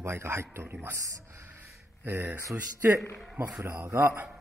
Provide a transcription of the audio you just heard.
媒が入っております。そしてマフラーが。